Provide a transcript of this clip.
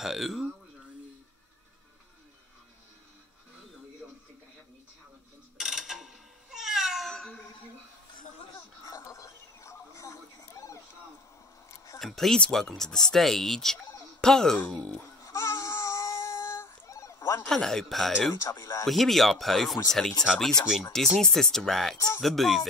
Po. And please welcome to the stage, Po. Hello, Po. Well, here we are, Po, from Teletubbies. We're in Disney Sister Act, the movie.